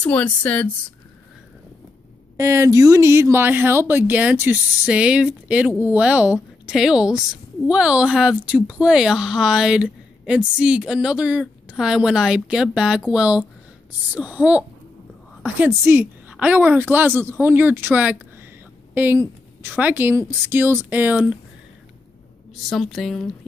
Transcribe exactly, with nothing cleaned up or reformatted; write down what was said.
One says, and you need my help again to save it well. Tails, well, have to play a hide and seek another time when I get back. Well, so, I can't see. I gotta wear glasses. Hone your track and tracking skills and something.